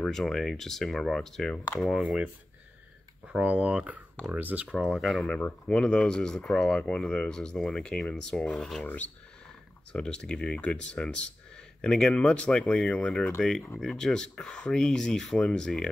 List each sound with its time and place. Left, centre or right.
0.0 s speech: centre
3.3 s speech: centre